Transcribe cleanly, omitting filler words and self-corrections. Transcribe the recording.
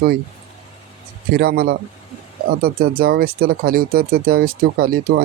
फिरा मला. आता ज्यावेळेस त्याला खाली उतरतं त्यावेळेस तो खाली येतो.